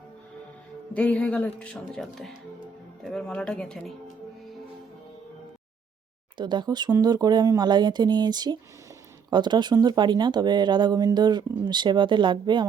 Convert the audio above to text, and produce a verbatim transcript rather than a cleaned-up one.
দেরি হয়ে গেল একটু সন্ধে জ্বালতে। তো এবার মালাটা গেঁথে নিই। তো দেখো সুন্দর করে আমি মালা গেঁথে নিয়েছি। অতটা সুন্দর পারি না, তবে রাধা গোবিন্দর সেবাতে লাগবে।